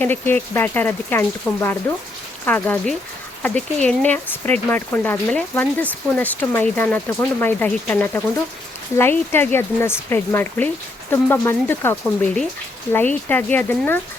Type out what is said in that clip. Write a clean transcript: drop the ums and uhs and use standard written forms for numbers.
ಯಾಕೆಂದರೆ cake batter ಅದಕ್ಕೆ ಅಂಟ್ಕೊಬಾರ್ದು. ಹಾಗಾಗಿ ಅದಕ್ಕೆ ಎಣ್ಣೆ ಸ್ಪ್ರೆಡ್ ಮಾಡ್ಕೊಂಡಾದಮೇಲೆ ಒಂದು ಸ್ಪೂನಷ್ಟು ಮೈದಾನ ತೊಗೊಂಡು, ಮೈದಾ ಹಿಟ್ಟನ್ನು ತಗೊಂಡು ಲೈಟಾಗಿ ಅದನ್ನು ಸ್ಪ್ರೆಡ್ ಮಾಡ್ಕೊಳ್ಳಿ. ತುಂಬ ಮಂದಕ್ಕೆ ಹಾಕ್ಕೊಂಬೇಡಿ, ಲೈಟಾಗಿ ಅದನ್ನು.